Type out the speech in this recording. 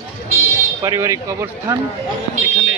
পারিবারিক কবরস্থান। এখানে।